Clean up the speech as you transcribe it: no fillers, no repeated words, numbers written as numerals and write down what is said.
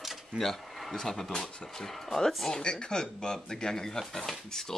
Yeah, this has a build-up sensor. Oh, that's stupid. Well, it could, but again, I have to have it installed.